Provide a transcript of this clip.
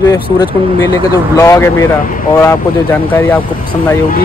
जो सूरजकुंड मेले का जो ब्लॉग है मेरा और आपको जो जानकारी आपको पसंद आई होगी।